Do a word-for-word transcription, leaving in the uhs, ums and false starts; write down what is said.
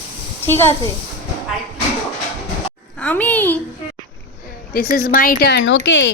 ঠিক আছে। আমি, this is my turn, okay.